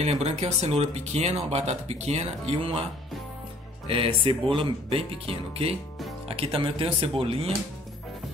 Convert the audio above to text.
Lembrando que é uma cenoura pequena, uma batata pequena e uma cebola bem pequena, ok? Aqui também eu tenho cebolinha.